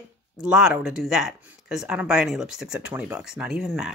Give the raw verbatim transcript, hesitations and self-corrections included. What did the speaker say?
lotto to do that, 'cause I don't buy any lipsticks at twenty bucks, not even MAC.